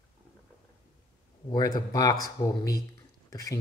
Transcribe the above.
Where the box will meet the finger.